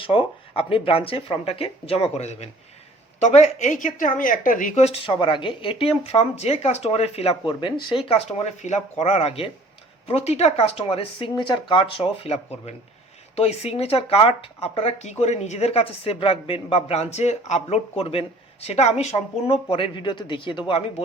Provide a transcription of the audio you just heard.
সহ আপনি ব্রাঞ্চে ফর্মটাকে জমা করে দেবেন। তবে এই ক্ষেত্রে আমি একটা রিকোয়েস্ট সবার আগে, এটিএম ফর্ম যে কাস্টমারের ফিল আপ করবেন সেই কাস্টমারের ফিল আপ করার আগে প্রতিটা কাস্টমারের সিগনেচার কার্ড সহ ফিল আপ করবেন। তো এই সিগনেচার কার্ড আপনারা কি করে নিজেদের কাছে সেভ রাখবেন বা ব্রাঞ্চে আপলোড করবেন সেটা আমি সম্পূর্ণ পরের ভিডিওতে দেখিয়ে দেবো। আমি।